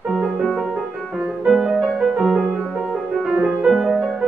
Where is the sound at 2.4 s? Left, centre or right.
Centre.